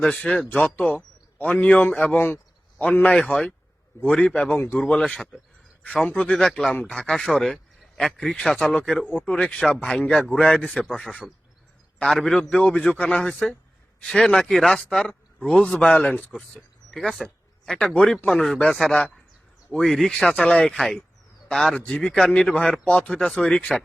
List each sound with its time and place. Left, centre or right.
0.0 s a man's voice: centre
3.1 s a man's voice: centre
4.5 s speech: left
4.8 s a man's voice: centre
6.3 s a man's voice: centre
17.2 s a sound: centre
17.9 s a man's voice: centre